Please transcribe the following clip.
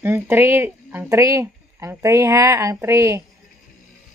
3, ang 3. Ang 3 ha, ang 3.